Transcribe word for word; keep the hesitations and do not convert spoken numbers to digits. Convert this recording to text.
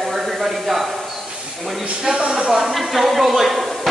Where everybody dies. And when you step on the button, don't go like.